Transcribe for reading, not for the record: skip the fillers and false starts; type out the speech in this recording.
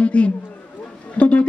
थी। तो दो।